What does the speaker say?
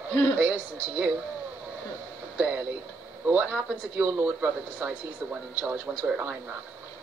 They listen to you. Barely. But what happens if your Lord Brother decides he's the one in charge once we're at Ironrath?